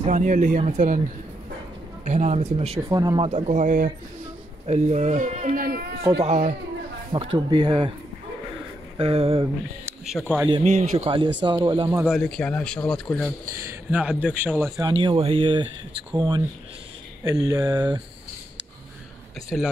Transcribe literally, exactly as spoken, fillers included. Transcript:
ثانية اللي هي مثلا هنا مثل ما تشوفون همات اكو هاي القطعة مكتوب بيها شكو على اليمين، شكو على اليسار، وإلى ما ذلك، يعني هاي الشغلات كلها. هنا عندك شغلة ثانية وهي تكون الثلاجة.